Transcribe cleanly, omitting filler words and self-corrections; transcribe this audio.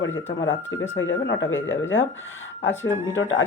বাড়ি যেতে আমার রাত্রি বেশ হয়ে যাবে, 9টা বেজে যাবে। যাই হোক, আজকে ভিডিওটা।